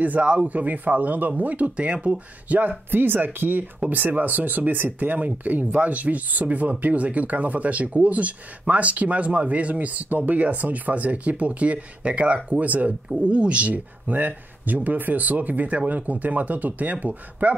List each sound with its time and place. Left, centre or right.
0.0 s speech: right
2.9 s speech: right